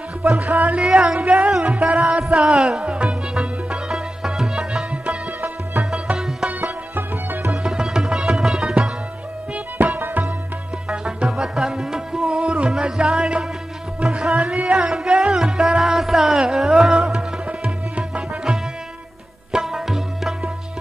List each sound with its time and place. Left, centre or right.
0.3 s speech: right
1.7 s music: right
3.9 s music: centre
5.9 s music: centre
6.6 s music: right
7.5 s music: centre
9.9 s music: right
10.9 s music: centre
19.5 s tabla: centre